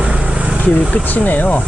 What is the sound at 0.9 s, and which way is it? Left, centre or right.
Speech, left.